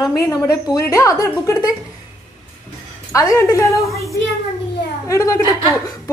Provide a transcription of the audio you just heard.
പുറമേ നമ്മുടെ പൂരിയുടെ അത് ബുക്ക് എടുത്തേ, അത് കണ്ടില്ലല്ലോ. ഇവിടെ നോക്കട്ടെ.